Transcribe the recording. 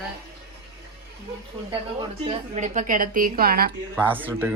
ഫുഡൊക്കെ കൊടുത്ത് ഇവിടെ ഇപ്പൊ കിടത്തിയേക്കുവാണ്. പ്ലാസ്റ്റർ ഇട്ട്.